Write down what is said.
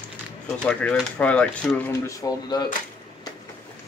Feels like there's probably like two of them just folded up.